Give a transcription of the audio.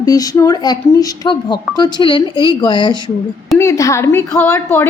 বিষ্ণুর একনিষ্ঠ ভক্ত ছিলেন এই গয়াসুর। তিনি ধার্মিক হওয়ার পরে